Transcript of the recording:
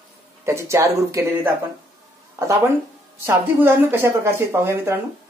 त्याचे चार ग्रुप केलेले आहेत आपण. आता आपण शाब्दिक उदाहरणं कशा प्रकारचे आहेत पाहूया मित्रांनो.